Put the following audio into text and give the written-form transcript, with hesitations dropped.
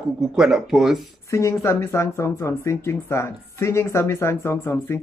Kukuwa na pause. Singing Sammy sang songs on sinking sand. Singing Sammy sang songs on sinking.